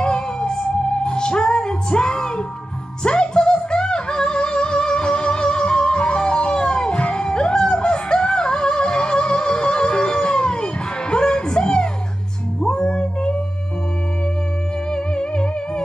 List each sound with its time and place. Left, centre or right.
0.0 s music: left
14.9 s music: left